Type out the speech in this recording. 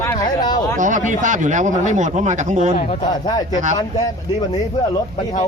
ให้เรา เพราะว่าพี่ทราบอยู่แล้วว่ามันไม่หมดเพราะมาจากข้างบน ใช่7 วันจะดีวันนี้เพื่อลดบรรเทา